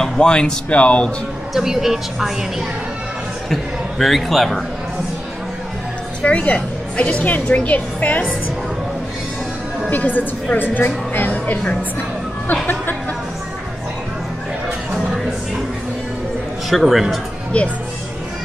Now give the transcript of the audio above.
Wine spelled Whine. Very clever. It's very good. I just can't drink it fast because it's a frozen drink and it hurts. Sugar rimmed. Yes.